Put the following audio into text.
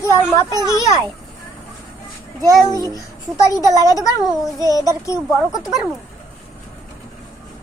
কি আর মাপে দিয়ে হয় যে ওই সুতারিটা লাগাইতে পারবো, যে এটার কি বড় করতে পারবো?